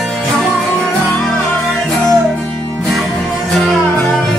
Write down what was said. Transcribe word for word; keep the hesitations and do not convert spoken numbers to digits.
Come on, rise up. Come on, rise.